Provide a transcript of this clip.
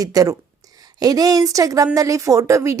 ಇದ್ದರು. ಇದೇ ಇನ್ಸ್ಟಾಗ್ರಾಂನಲ್ಲಿ photo, video.